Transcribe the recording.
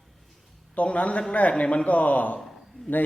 ตรงนั้นแรกๆเนี่ยมันก็ ใน